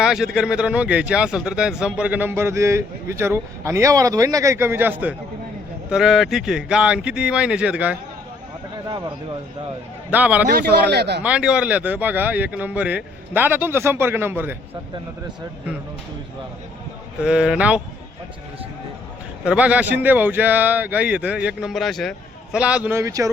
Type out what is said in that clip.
हा शेतकरी मित्रांनो, घ्यायचे असेल तर त्यांचा संपर्क नंबर दे विचारू आणि या वारात होईल ना काही कमी जास्त? तर ठीक आहे. आणि किती महिन्याची आहेत काय? आता काय 10-12 दिवस, 10. 10-12 दिवस. मांडीवरले आता. मांडीवरल्या तर बघा, एक नंबर आहे. दादा, तुमचा संपर्क नंबर द्या. 9763092412. तर नाव? मच्छिंद्र शिंदे. तर बघा, शिंदे भाऊच्या गाई येतं, एक नंबर अशा. चला, अजून विचारू.